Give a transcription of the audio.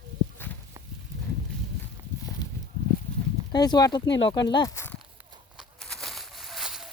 काहीच वाटत नाही लोकांना.